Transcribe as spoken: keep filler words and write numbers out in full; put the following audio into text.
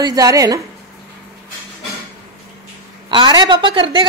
जा रहे हैं ना, आ रहा है पापा, कर देगा।